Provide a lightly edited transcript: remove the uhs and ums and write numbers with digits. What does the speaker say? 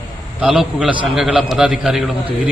ತಾಲೂಕುಗಳ ಸಂಘಗಳ ಪದಾಧಿಕಾರಿಗಳು ಮತ್ತು ಹಿರಿಯ.